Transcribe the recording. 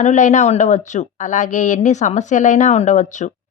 పనులైనా ఉండవచ్చు, అలాగే ఎన్ని సమస్యలైనా ఉండవచ్చు.